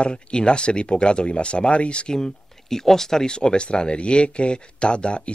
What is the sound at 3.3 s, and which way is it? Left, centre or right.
Speech, left.